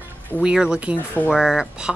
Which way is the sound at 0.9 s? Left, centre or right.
Left.